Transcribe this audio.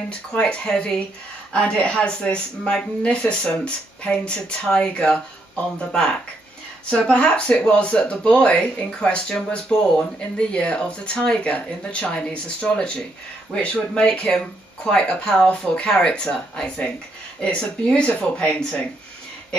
Quite heavy, and it has this magnificent painted tiger on the back. So perhaps it was that the boy in question was born in the year of the tiger in the Chinese astrology, which would make him quite a powerful character, I think. It's a beautiful painting.